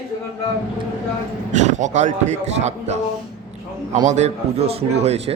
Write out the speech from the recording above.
সকাল ঠিক 7টা আমাদের পুজো শুরু হয়েছে।